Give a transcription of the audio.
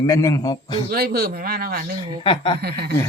แม่น16 ปู่ก็เลยเพิ่มให้มาเนาะค่ะ16 นี่